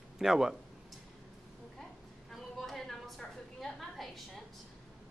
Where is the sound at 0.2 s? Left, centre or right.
Centre.